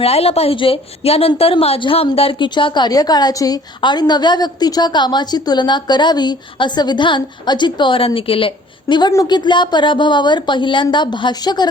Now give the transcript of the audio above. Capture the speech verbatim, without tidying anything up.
मिळायला पाहिजे. यानंतर माझ्या आमदारकीच्या कार्यकाळाची आणि नव्या व्यक्तीच्या कामाची तुलना करावी, असं विधान अजित पवारांनी केलंय. निवडणुकीतल्या पराभवावर पहिल्यांदा भाष्य करत.